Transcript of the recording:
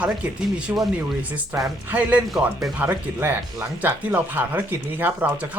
ภารกิจที่มีชื่อว่า New Resistance ให้เล่นก่อนเป็นภารกิจแรก หลังจากที่เราผ่านภารกิจนี้ครับ เราจะเข้า